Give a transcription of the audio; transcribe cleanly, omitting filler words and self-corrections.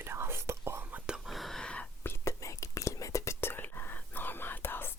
Hasta olmadım. Bitmek bilmedi bir türlü. Normalde hasta.